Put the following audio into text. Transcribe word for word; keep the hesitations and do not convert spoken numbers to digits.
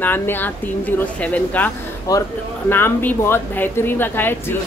नान्या तीन zero seven का, और नाम भी बहुत बेहतरीन रखा है।